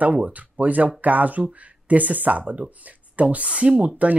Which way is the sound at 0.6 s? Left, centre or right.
Right.